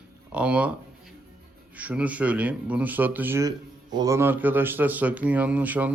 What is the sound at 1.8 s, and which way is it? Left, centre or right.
A man's voice, centre.